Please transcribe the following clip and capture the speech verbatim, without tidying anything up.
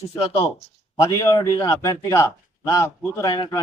ఆశీస్సులతో పదిహేడు డివిజన్ అభ్యర్థిగా నా కూతురు అయినటువంటి.